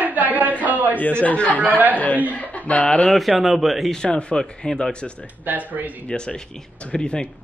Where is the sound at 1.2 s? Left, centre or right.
Left.